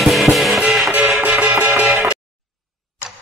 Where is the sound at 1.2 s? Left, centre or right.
Right.